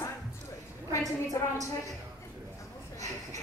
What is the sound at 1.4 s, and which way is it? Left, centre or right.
Speech, left.